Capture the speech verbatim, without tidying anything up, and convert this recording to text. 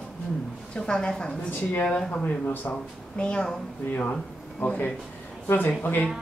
嗯。就放在房间。那企业呢？他们有没有烧？没有。没有啊。OK，不用紧，OK。